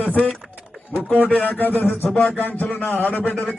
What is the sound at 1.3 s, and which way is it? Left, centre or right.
Speech, left.